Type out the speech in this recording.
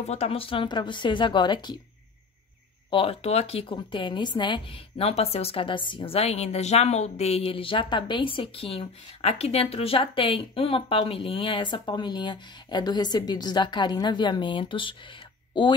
Eu vou estar mostrando pra vocês agora aqui. Ó, tô aqui com o tênis, né? Não passei os cadarcinhos ainda, já moldei, ele já tá bem sequinho. Aqui dentro já tem uma palmilhinha, essa palmilhinha é do Recebidos da Karina Aviamentos. O